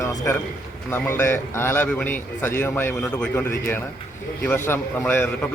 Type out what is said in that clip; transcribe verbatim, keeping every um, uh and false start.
നമസ്കാരം. നമ്മളുടെ ആല വിപണി സജീവമായി മുന്നോട്ട് പോയിക്കൊണ്ടിരിക്കുകയാണ്. ഈ വർഷം നമ്മുടെ റിപ്പബ്ലിക്.